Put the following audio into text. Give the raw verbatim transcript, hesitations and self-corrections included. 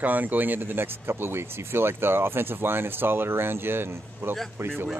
On going into the next couple of weeks, you feel like the offensive line is solid around you, and what else, what do you Yeah, I mean, we. feel like?